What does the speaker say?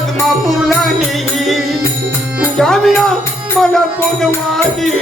मापूरला नेई, तुझ्या विना मला कोण वादी.